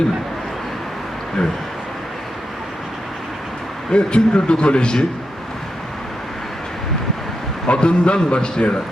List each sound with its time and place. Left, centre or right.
3.9 s a man's voice: left
7.7 s a man's voice: left